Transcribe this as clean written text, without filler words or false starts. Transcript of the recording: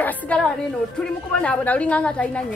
Asigala wano eno tuli mu kubonaabona, olinga nga talina.